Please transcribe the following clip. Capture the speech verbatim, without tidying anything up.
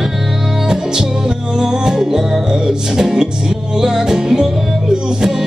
Mountain in our eyes looks more like a molehill from.